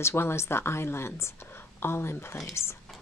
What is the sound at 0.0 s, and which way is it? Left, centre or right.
A woman's voice, left.